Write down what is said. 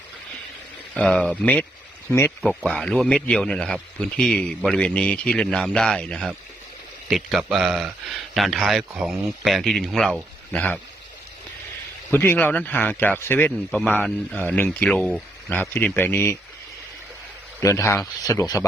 เมตรกว่าๆหรือว่าเมตรเดียวเนี่ยแหละครับ พื้นที่บริเวณนี้ที่เล่นน้ำได้นะครับ ติดกับ ด้านท้ายของแปลงที่ดินของเรานะครับ พื้นที่ของเรานั้นห่างจากเซเว่นประมาณ1 กิโลนะครับ ที่ดินแปลงนี้ เดินทางสะดวกสบาย